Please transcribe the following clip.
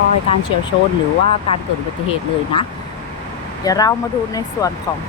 อยการเฉี่ยวชน หรือว่าการเกิดอุบัติเหตุเลยนะ เดี๋ยวเรามาดูในส่วนของ